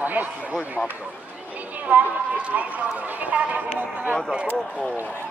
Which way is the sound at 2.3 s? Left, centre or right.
Right.